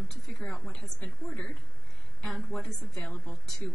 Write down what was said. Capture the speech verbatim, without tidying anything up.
To figure out what has been ordered and what is available to